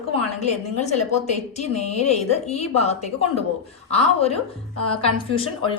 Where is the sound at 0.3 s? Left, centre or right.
Centre.